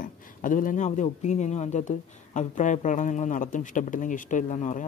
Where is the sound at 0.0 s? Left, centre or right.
Left.